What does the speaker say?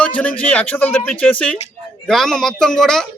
అయోధ్య నుంచి అక్షతలు తెప్పించేసి గ్రామం మొత్తం కూడా.